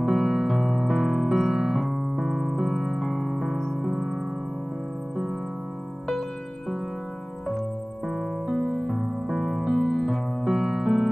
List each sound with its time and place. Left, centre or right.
0.1 s music: right
0.6 s music: centre
1.5 s piano: centre
1.8 s music: centre
3.0 s music: centre
8.1 s music: centre
8.7 s music: centre
10.4 s music: centre